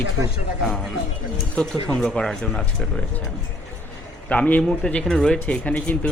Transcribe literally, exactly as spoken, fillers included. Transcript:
কিছু আম, তথ্য সংগ্রহ করার জন্য আজকে রয়েছে আমি। তো আমি এই মুহূর্তে যেখানে রয়েছে এখানে কিন্তু।